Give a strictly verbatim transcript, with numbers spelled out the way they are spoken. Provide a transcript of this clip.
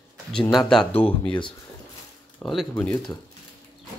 De nadador mesmo. Olha que bonito.